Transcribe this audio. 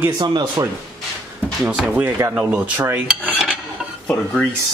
Get something else for you. You know what I'm saying? We ain't got no little tray for the grease.